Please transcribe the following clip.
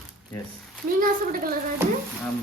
S. நீங்க ஆசைப்பட்ட colour அது? ஆமாம்.